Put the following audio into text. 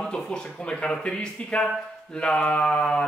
Avuto forse come caratteristica la